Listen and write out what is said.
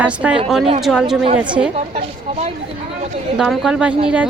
রাস্তায় অনেক জল জমে গেছে। দমকল বাহিনীরা।